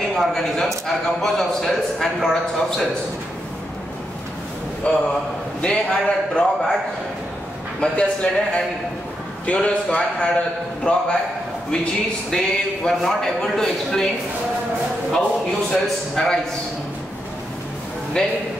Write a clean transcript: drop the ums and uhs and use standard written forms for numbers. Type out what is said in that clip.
Organisms are composed of cells and products of cells. They had a drawback. Matthias Schleiden and Theodor Schwann had a drawback, which is they were not able to explain how new cells arise. Then